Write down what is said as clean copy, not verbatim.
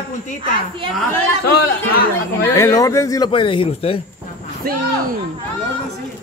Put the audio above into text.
Puntita. El orden sí lo puede elegir usted. Sí. El orden sí.